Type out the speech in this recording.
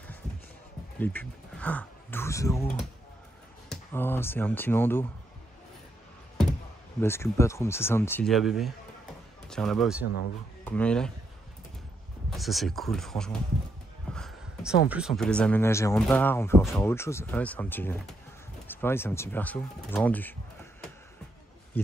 Les pubs. Ah, 12 euros. Oh, c'est un petit landau. Bascule pas trop, mais ça, c'est un petit lit à bébé. Tiens, là-bas aussi, il y en a un beau. Combien il est? Ça, c'est cool, franchement. Ça, en plus, on peut les aménager en bar, on peut en faire autre chose. Ah ouais, c'est un petit... C'est pareil, c'est un petit perso. Vendu.